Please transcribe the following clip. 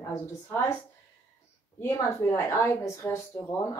Also das heißt, jemand will ein eigenes Restaurant.